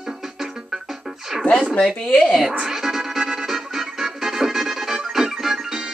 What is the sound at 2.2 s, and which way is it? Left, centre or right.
Speech, centre.